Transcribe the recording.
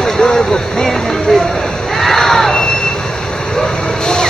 Durable pen.